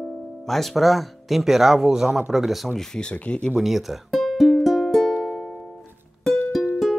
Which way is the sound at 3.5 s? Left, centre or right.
Centre.